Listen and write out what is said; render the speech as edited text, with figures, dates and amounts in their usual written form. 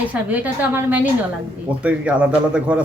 হিসাবে এটা তো আমার মেনে নেওয়া লাগবে। প্রত্যেকে কি আলাদা আলাদা ঘর?